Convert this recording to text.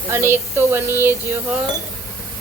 અને એક તો બનીએ જ્યો હ.